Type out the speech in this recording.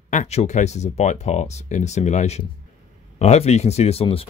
actual cases of bike parts in a simulation. Now, hopefully you can see this on the screen.